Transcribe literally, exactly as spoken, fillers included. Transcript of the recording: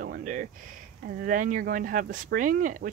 Cylinder. And then you're going to have the spring, which